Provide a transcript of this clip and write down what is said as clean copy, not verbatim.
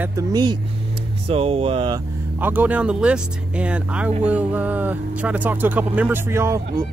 At the meet. So I'll go down the list and I will try to talk to a couple members for y'all.